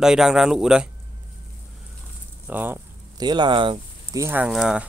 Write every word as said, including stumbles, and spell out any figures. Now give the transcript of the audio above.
Đây đang ra nụ đây. Đó, thế là cái hàng.